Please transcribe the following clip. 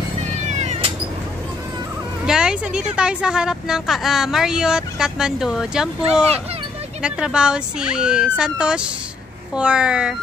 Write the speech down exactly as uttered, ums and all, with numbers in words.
Guys, andito tayo sa harap ng uh, Marriott Kathmandu. Diyan po nagtrabaho si Santosh for